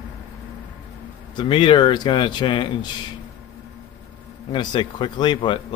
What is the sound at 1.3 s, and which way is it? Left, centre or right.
Speech, left.